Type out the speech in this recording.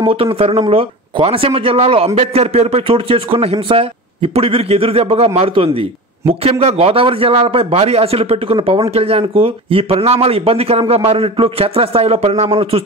అవుతున్న తరుణంలో కోనసీమ జిల్లాలో అంబేద్కర్ పేరుపై చోటు చేసుకున్న హింస ఇప్పుడు వీరికి ఎదురుదెబ్బగా మారుతోంది. ముఖ్యంగా గోదావరి జిల్లాలపై భారీ ఆశలు పెట్టుకున్న పవన్ కళ్యాణ్ కు ఈ పరిణామాలు ఇబ్బందికరంగా మారినట్లు క్షేత్రస్థాయిలో పరిణామాలను చూస్తున్నారు.